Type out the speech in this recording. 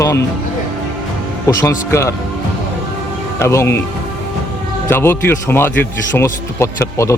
কুসংস্কার এবং যাবতীয় সমাজের যে সমস্ত পশ্চাৎপদতা।